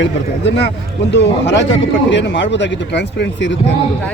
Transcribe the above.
ಬರ್ತದೆ. ಅದನ್ನ ಒಂದು ಹರಾಜಾಕು ಪ್ರಕ್ರಿಯೆಯನ್ನು ಮಾಡ್ಬೋದಾಗಿತ್ತು, ಟ್ರಾನ್ಸ್ಪರೆನ್ಸಿ ಇರುತ್ತೆ ಅನ್ನೋದು.